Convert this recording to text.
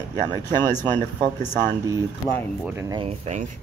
Yeah, my camera is wanting to focus on the line more than anything.